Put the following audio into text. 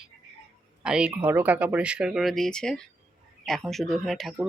আর এই ঘরও কাকা পরিষ্কার করে দিয়েছে। এখন শুধু ওখানে ঠাকুর।